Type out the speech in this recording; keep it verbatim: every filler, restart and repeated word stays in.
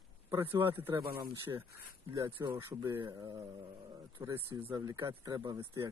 Працювати треба нам ще для цього, щоб е, туристів завлікати, треба вести.